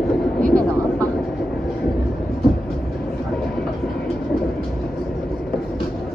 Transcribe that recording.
Ini dong apa?